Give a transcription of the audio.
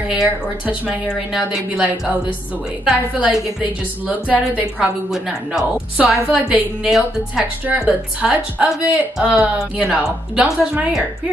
Hair or touch my hair right now, they'd be like, oh, this is a wig. I feel like if they just looked at it, they probably would not know. So I feel like they nailed the texture, the touch of it. You know, don't touch my hair, period.